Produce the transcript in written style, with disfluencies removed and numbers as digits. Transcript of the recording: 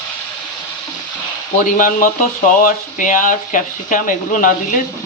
পরিমাণ মতো সস, পেঁয়াজ, ক্যাপসিকাম এগুলো না দিলে।